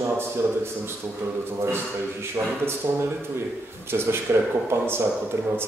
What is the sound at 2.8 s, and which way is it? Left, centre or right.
Speech, right.